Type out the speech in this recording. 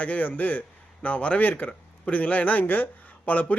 வந்து நான் வரவேற்கிறேன். புரியுதுங்களா? ஏன்னா இங்கே பல.